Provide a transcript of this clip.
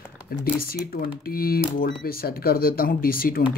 DC 20 volt पे set कर देता हूँ। DC 20।